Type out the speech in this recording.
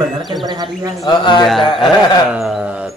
Bener kan bere hadiah. Iya.